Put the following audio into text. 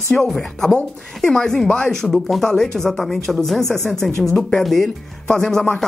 Se houver, tá bom? E mais embaixo do pontalete, exatamente a 260 centímetros do pé dele, fazemos a marcação.